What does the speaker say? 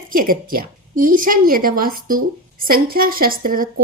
ಅತ್ಯಗತ್ಯ. ಈಶಾನ್ಯದ ವಾಸ್ತು ಸಂಖ್ಯಾಶಾಸ್ತ್ರದ.